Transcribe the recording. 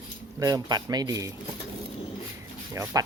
เริ่มปัดไม่ดี เดี๋ยวปัด